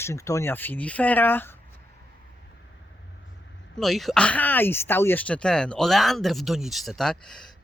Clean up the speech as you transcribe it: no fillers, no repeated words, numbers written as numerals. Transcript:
Washingtonia filifera. No i aha, i stał jeszcze ten oleander w doniczce, tak?